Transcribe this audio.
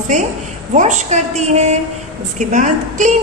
से वॉश करती है, उसके बाद क्लीन।